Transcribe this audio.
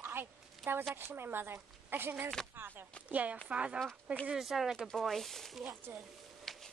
That was actually my mother. Actually, that was my father. Yeah, your father. Because it sounded like a boy. Yeah, it did.